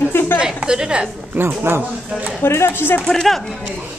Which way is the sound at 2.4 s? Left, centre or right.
Left.